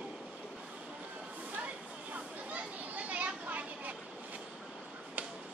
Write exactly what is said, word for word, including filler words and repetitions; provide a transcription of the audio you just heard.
就是你这个要快一点点。